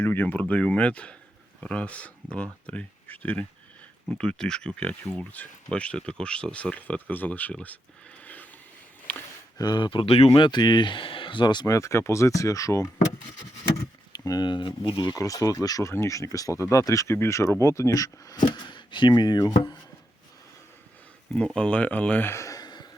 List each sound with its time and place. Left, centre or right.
0.0 s speech: left
8.2 s a sound: left
9.6 s speech: left
11.6 s speech: left
14.1 s speech: left
15.2 s speech: left
15.9 s speech: left
18.3 s speech: left
21.3 s speech: centre
22.3 s a sound: left
22.6 s a sound: left